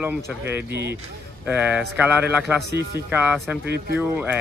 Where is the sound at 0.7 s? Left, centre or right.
Right.